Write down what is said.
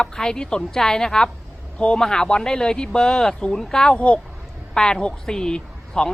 ใครที่สนใจนะครับ โทรมาหาบอลได้เลยที่เบอร์ 096 864